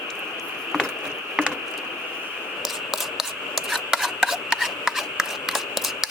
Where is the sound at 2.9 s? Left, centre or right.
Centre.